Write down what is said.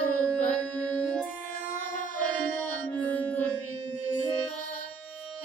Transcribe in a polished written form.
बन। नाम गोबिंद का।